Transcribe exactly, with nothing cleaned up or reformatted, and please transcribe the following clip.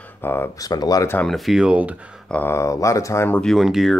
Uh, spend a lot of time in the field, uh, a lot of time reviewing gear.